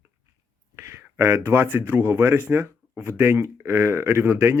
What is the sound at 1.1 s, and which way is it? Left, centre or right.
Speech, right.